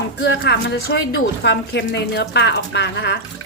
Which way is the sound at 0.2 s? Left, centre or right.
Left.